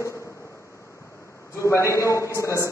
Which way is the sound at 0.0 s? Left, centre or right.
Left.